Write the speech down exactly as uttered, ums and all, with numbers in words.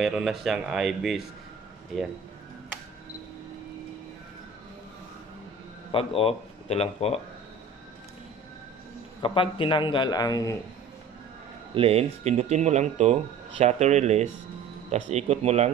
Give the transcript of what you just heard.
Meron na siyang I B I S. Ayan. Pag off, ito lang po. Kapag tinanggal ang lens, pindutin mo lang to, shutter release, tapos ikot mo lang.